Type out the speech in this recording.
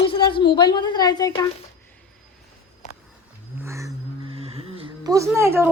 24 तास मोबाईलमध्येच राहायचंय का? पूस ना याच्यावर.